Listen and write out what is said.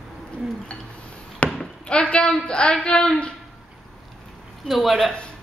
I can't. No water.